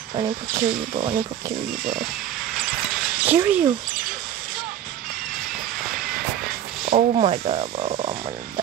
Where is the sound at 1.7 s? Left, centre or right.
Right.